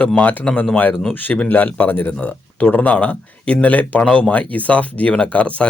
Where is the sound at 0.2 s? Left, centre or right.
Left.